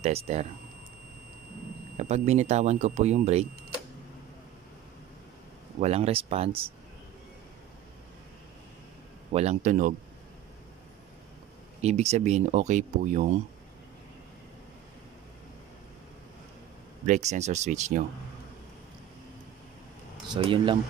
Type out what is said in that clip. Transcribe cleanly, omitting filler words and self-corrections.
Tester. Kapag binitawan ko po yung brake, walang response, walang tunog, ibig sabihin okay po yung brake sensor switch nyo. So yun lang.